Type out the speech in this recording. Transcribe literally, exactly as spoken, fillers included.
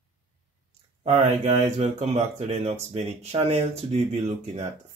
Alright guys, welcome back to Lennox Benny channel. Today we'll be looking at